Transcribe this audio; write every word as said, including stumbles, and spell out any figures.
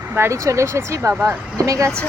বাড়ি চলে এসেছি, বাবা নেমে গেছে।